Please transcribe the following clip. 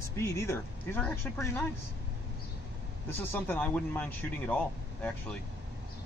Speed either. These are actually pretty nice. This is something I wouldn't mind shooting at all, actually.